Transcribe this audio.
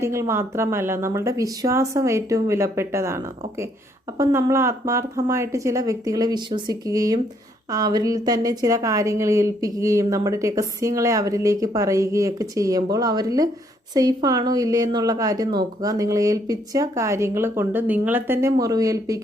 കാര്യങ്ങൾ മാത്രമല്ല, നമ്മളുടെ വിശ്വാസം ഏറ്റവും വിലപ്പെട്ടതാണ്. ഓക്കെ, അപ്പം നമ്മൾ ആത്മാർത്ഥമായിട്ട് ചില വ്യക്തികളെ വിശ്വസിക്കുകയും അവരിൽ തന്നെ ചില കാര്യങ്ങൾ ഏൽപ്പിക്കുകയും നമ്മുടെ രഹസ്യങ്ങളെ അവരിലേക്ക് പറയുകയൊക്കെ ചെയ്യുമ്പോൾ അവരിൽ സേഫാണോ ഇല്ലേ എന്നുള്ള കാര്യം നോക്കുക. നിങ്ങൾ ഏൽപ്പിച്ച കാര്യങ്ങൾ കൊണ്ട് നിങ്ങളെ തന്നെ മുറിവേൽപ്പിക്കും.